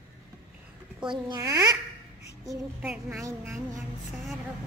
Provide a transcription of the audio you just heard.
Punya ini permainan yang seru.